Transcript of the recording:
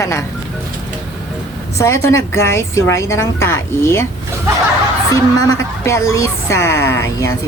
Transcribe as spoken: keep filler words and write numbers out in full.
Na. So, eto na guys, si Rhina ng Tai. Si Mama Kat Belisa. Ayan, si